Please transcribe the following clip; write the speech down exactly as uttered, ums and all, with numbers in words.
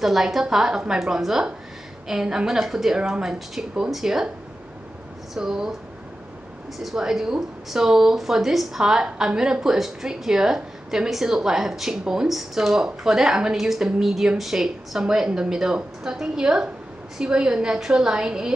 The lighter part of my bronzer, and I'm gonna put it around my cheekbones here. So this is what I do. So for this part, I'm gonna put a streak here that makes it look like I have cheekbones. So for that, I'm gonna use the medium shade somewhere in the middle. Starting here, see where your natural line is.